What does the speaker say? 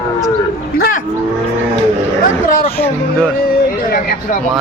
না। সুন্দর।